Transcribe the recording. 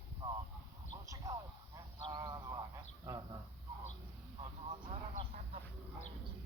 No, bo czekałem, nie? Na dwa, nie? Aha. Długo. No to od zera następne.